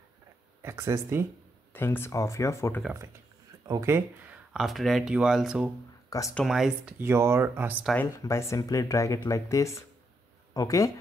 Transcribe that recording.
access the things of your Fotografique. Okay, after that you also customized your style by simply drag it like this. Okay.